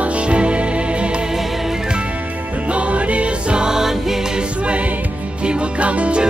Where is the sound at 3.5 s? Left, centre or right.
Right.